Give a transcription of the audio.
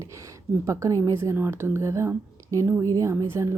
పక్కన ఇమేజ్ కనబడుతుంది కదా, నేను ఇది అమెజాన్లో.